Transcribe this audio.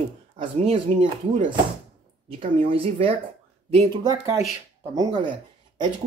as minhas miniaturas de caminhões Iveco dentro da caixa, tá bom, galera? É de